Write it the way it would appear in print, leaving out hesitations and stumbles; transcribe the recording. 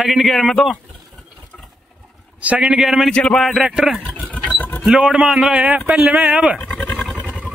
Second gear में तो, second gear में नहीं चल पाया ट्रैक्टर, लोड मान रहा है पहले में अब।